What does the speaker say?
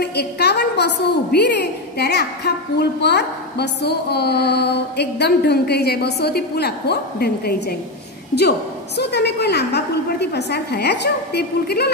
51 બસો ઊભી રહે ત્યારે આખા પુલ પર બસો એકદમ ઢંકાઈ જાય, બસોથી પુલ આખો ઢંકાઈ જાય. જો, શું તમે કોઈ લાંબા પુલ પરથી પસાર થયા છો? તે પુલ કેટલો